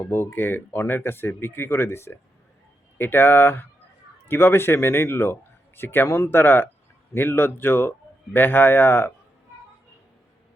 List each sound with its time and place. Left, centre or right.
0.1 s speech: left